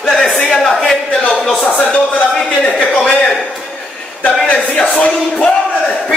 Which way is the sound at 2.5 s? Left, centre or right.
Left.